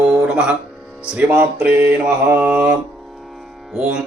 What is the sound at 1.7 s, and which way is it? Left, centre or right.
Mantra, right.